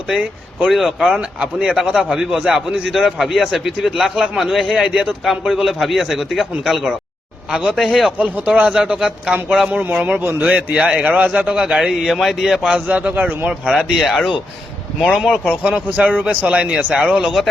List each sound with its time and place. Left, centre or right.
0.1 s a man's voice: centre
0.7 s a man's voice: centre
4.7 s a man's voice: centre
8.2 s a man's voice: right
9.9 s a man's voice: right
11.7 s a man's voice: centre
12.7 s speech: right
14.0 s a man's voice: centre
15.6 s a man's voice: centre
16.9 s a man's voice: centre